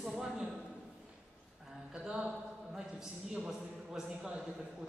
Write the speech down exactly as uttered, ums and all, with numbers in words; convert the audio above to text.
Словами, э, когда, знаете, в семье возник- возникает где-то какой-то